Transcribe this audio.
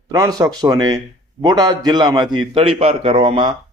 ત્રણ શખ્સોને બોટાદ જિલ્લામાંથી તડીપાર કરવામાં.